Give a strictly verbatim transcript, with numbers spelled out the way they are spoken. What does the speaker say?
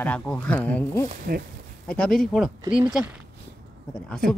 らご飯。はい、食べる。ほら、クリームちゃん。なんかね、遊び。